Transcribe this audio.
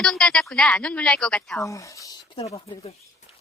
돈 가자쿠나 안 눈물 날 것 같아. 아, 씨, 기다려봐. 내가.